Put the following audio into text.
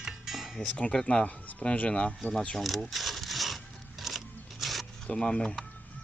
Jest konkretna sprężyna do naciągu. To mamy.